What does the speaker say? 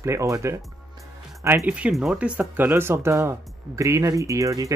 Over there. And if you notice the colors of the greenery here, you can